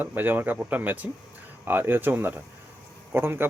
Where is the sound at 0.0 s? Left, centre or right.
Right.